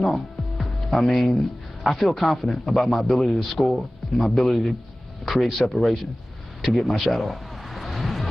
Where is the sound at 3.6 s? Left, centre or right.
Left.